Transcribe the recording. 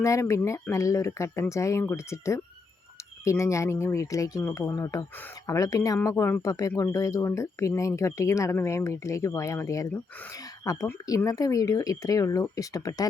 വൈകുന്നേരം പിന്നെ നല്ലൊരു കട്ടൻ ചായയും കുടിച്ചിട്ട് പിന്നെ ഞാനിങ്ങ് വീട്ടിലേക്ക് ഇങ്ങ് പോന്നു കേട്ടോ. അവളെ പിന്നെ അമ്മ പപ്പയും കൊണ്ടുപോയത് കൊണ്ട് പിന്നെ എനിക്ക് ഒറ്റയ്ക്ക് നടന്ന് വേഗം വീട്ടിലേക്ക് പോയാൽ മതിയായിരുന്നു. അപ്പം ഇന്നത്തെ വീഡിയോ ഇത്രയേ ഉള്ളൂ. ഇഷ്ടപ്പെട്ടാൽ.